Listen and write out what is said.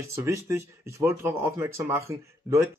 Nicht so wichtig. Ich wollte darauf aufmerksam machen, Leute.